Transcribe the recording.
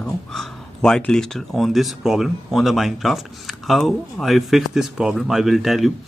Whitelisted on this problem on the Minecraft. How I fix this problem, I will tell you.